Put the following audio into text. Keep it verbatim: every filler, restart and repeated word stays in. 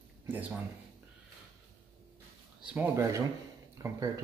This one small bedroom compared to.